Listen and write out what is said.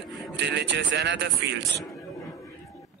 religious and other fields.